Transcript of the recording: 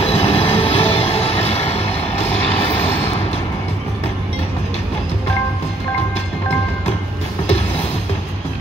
(no speech)